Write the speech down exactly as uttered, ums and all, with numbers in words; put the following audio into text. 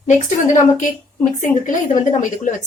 Next வந்து நம்ம cake mixing இருக்குல்ல, இது வந்து நம்ம இதுக்குள்ள வச்சு.